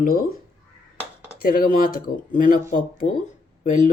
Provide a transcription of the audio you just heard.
తిరగమాతకు మినప్పప్పు, వెల్లుల్లి.